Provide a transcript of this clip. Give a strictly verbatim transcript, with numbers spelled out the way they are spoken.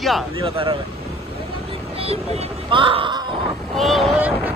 नहीं बता रहा मैं।